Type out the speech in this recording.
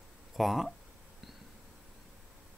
Qua.